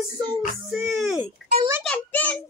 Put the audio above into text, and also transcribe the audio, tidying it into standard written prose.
So sick. And look at this.